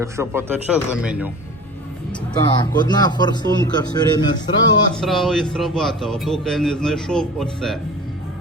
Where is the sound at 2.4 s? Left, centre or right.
Centre.